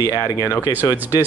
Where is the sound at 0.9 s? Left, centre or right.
Right.